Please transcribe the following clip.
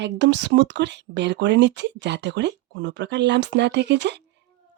একদম স্মুথ করে বের করে নিচ্ছি, যাতে করে কোনো প্রকার লাম্পস না থেকে যায়।